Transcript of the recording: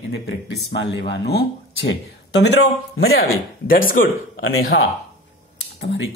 એને પ્રેક્ટિસમાં લેવાનું છે. તો મિત્રો, મજા આવી, that's good. અને હા, તમારી